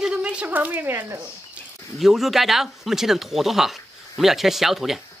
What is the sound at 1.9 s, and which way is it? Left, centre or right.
Speech, centre.